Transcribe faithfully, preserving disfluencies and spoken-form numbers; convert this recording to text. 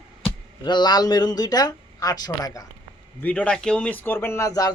লাল maroon দুইটা আটশো টাকা। ভিডিওটা কেউ মিস করবেন না। যার।